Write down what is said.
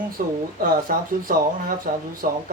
0 302นะครับ302